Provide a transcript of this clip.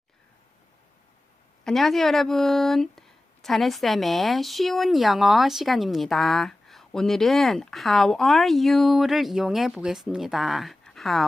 안녕하세요, 여러분. 자넷쌤의 쉬운 영어 시간입니다. 오늘은 How are you를 이용해 보겠습니다. How